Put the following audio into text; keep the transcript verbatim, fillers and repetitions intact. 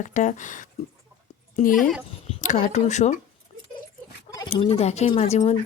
একটা ইয়ে cartoon show, উনি দেখেন মাঝে মধ্যে।